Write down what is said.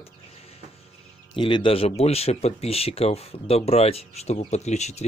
Или даже больше подписчиков добрать, чтобы подключить.